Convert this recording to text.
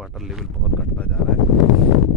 Water level बहुत घटता जा रहा है।